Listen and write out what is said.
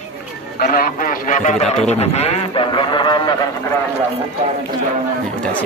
Jadi kita turun. Ini udah siap.